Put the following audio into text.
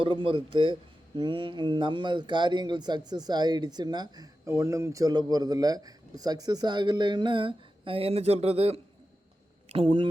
முறுமுறுத்து நம்ம காரியங்கள் சக்ஸஸ் ஆகிடுச்சுன்னா ஒன்றும் சொல்ல போகிறதில்ல. சக்ஸஸ் ஆகலைன்னா என்ன சொல்கிறது? உண்மை.